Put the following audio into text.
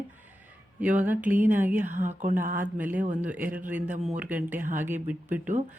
ಇವಾಗ ಕ್ಲೀನಾಗಿ ಹಾಕ್ಕೊಂಡು ಆದಮೇಲೆ ಒಂದು 2ರಿಂದ 3 ಗಂಟೆ ಹಾಗೆ ಬಿಟ್ಬಿಟ್ಟು.